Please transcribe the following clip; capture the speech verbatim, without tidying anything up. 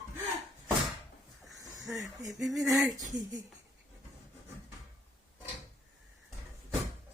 Evimin erkeği.